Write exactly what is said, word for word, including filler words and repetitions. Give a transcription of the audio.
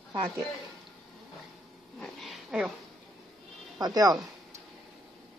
八点。哎，哎呦，跑掉了。